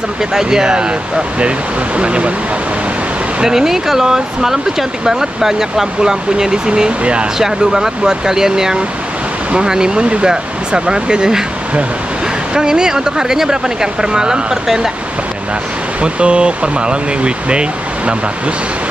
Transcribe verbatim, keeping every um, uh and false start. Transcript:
Sempit aja Iya. gitu. Jadi peruntukannya buat empat orang. Dan ini kalau semalam tuh cantik banget, banyak lampu-lampunya di sini. Iya. Syahdu banget buat kalian yang mau honeymoon juga bisa banget kayaknya. Kang, ini untuk harganya berapa nih, Kang? Per malam, Nah. per tenda? Per tenda. Untuk per malam nih weekday enam ratus.